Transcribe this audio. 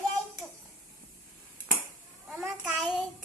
ಆಯ್ತು ಅಮ್ಮ, ಕಾಯಿ.